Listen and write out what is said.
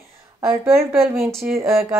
और 12-12 इंच का।